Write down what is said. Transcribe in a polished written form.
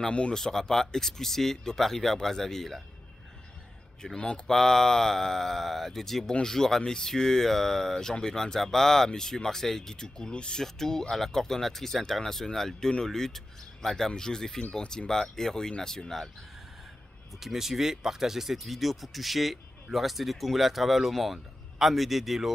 Amour ne sera pas expulsé de Paris vers Brazzaville. Je ne manque pas de dire bonjour à messieurs Jean-Benoît Nzaba, à messieurs Marcel Guitoukoulou, surtout à la coordonnatrice internationale de nos luttes, Madame Joséphine Bontimba, héroïne nationale. Vous qui me suivez, partagez cette vidéo pour toucher le reste des Congolais à travers le monde. Amédée Delo.